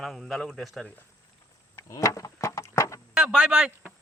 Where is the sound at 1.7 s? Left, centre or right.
Left.